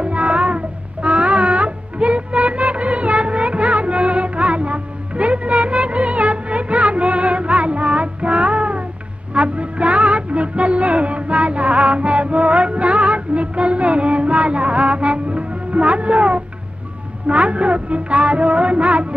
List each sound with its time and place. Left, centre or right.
0.0 s music: right